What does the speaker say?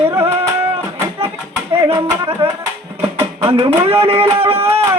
அங்கு முழு நிலவா.